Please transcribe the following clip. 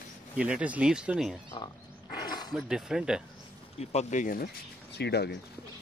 ये latus leaves तो नहीं है? हाँ। बट डिफरेंट है। ये पक गई है ना, सीड आ गए।